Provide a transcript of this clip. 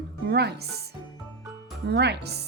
Rice, rice.